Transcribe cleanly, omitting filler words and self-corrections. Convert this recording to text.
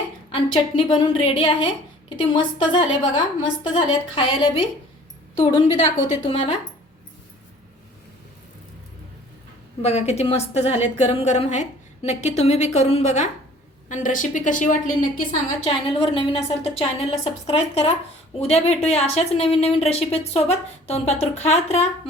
आणि चटणी बनवून रेडी आहे. किती मस्त झाले बघा, मस्त झाले आहेत खायला बी. तोडून बी दाखवते तुम्हाला. बघा किती मस्त झालेत, गरम गरम आहेत. नक्की तुम्ही बी करून बघा आणि रेसिपी कशी वाटली नक्की सांगा. चॅनलवर नवीन असाल तर चॅनलला सबस्क्राईब करा. उद्या भेटूया अशाच नवीन नवीन रेसिपीसोबत. तोंडपात्र खात राहा.